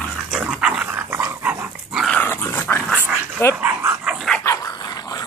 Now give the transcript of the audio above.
Up.